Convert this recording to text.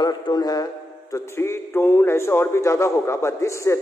Tone है, तो 3 tone ऐसे और भी ज़्यादा होगा, but this set.